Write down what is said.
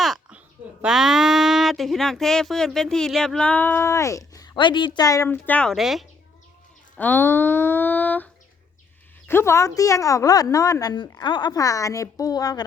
ป้าติพี่น้องเทพื้นเป็นที่เรียบร้อย โอ้ย ดีใจนำเจ้าเด้ เออ คือบ่เอาเตียงออกโลดนอน อัน เอาผ้าอันนี้ปูเอาก็